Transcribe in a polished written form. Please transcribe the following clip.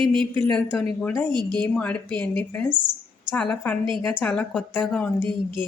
మీ పిల్లలతోని కూడా ఈ game ఆడిపియండి friends. చాలా ఫన్నీగా, చాలా కొత్తగా ఉంది ఈ గేమ్.